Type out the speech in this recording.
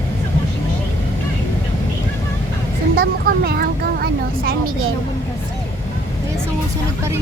Sundan mo kami hanggang ano, San Miguel. Naman kasi. Eh, sumusunod pa rin.